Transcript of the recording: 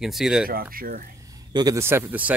You can see the structure. Look at the